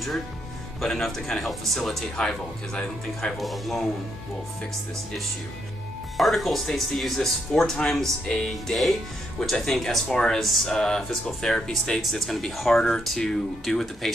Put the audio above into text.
Injured, but enough to kind of help facilitate HiVolt, because I don't think HiVolt alone will fix this issue. The article states to use this 4 times a day, which I think as far as physical therapy states, it's going to be harder to do with the patient.